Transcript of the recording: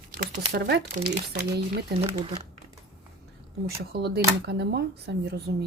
Просто серветкою і все, я її мити не буду. Тому що холодильника нема, самі розумієте.